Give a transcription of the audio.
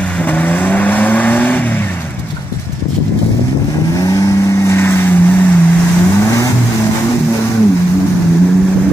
(no speech)